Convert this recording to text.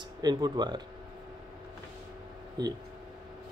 Input wire ये।